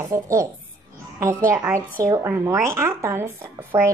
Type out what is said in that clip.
as it is. If there are two or more atoms for